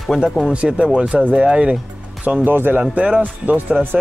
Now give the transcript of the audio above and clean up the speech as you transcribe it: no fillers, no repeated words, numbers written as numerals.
Cuenta con 7 bolsas de aire. Son 2 delanteras, 2 traseras.